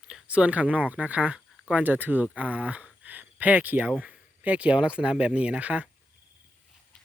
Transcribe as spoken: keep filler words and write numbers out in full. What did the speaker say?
ส่วนข้างนอกนะคะก่อนจะถูกอ่า แพร่เขียว แพร่เขียวลักษณะแบบนี้นะคะ